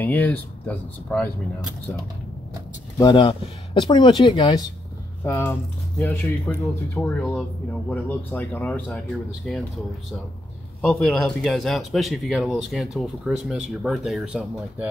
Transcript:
Is doesn't surprise me now. So, but that's pretty much it, guys. You know, I'll show you a quick little tutorial of, you know, what it looks like on our side here with the scan tool. So hopefully it'll help you guys out, especially if you got a little scan tool for Christmas or your birthday or something like that.